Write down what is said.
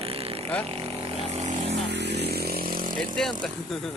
Hã? Ele tenta.